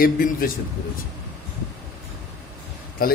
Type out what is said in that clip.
F বিন্দুতে ছেদ করেছে। তাহলে।